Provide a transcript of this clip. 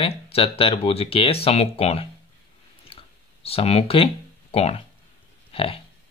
चतुर्भुज के सम्मुख कोण, सम्मुख कोण है।